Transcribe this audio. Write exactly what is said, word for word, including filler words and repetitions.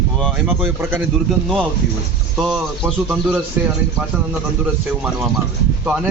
એમાં કોઈ પ્રકારની દુર્ગંધ ન આવતી હોય તો પશુ તંદુરસ્ત છે અને એની પાચન તંત્ર તંદુરસ્ત છે એવું માનવામાં આવે. તો આને.